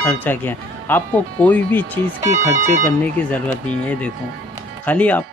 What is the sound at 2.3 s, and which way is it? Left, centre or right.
Speech, right.